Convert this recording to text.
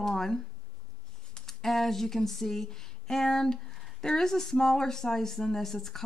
On, as you can see, and there is a smaller size than this. It's